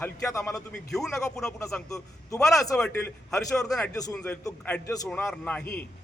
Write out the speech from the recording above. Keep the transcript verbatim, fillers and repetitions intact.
हलक्यात आम्हाला तुम्ही घेऊ नका. पुन्हा पुन्हा सांगतो, तुम्हाला असं वाटेल हर्षवर्धन ॲडजस्ट होऊन जाईल, तो ॲडजस्ट होणार नाही.